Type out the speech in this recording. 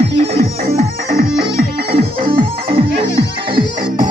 (no speech)